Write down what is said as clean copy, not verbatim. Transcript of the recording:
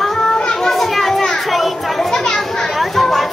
我现在再吹一张，然后就完。